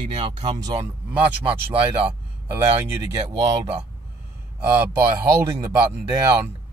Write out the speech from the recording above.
Now comes on much, much later, allowing you to get wilder. By holding the button down,